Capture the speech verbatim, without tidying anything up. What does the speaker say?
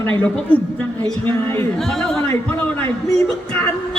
อะไรเราก็อุ่นใจไง เพราะเราอะไร เพราะเราอะไร มีประกัน